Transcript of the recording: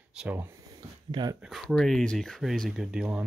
So got a crazy, crazy good deal on.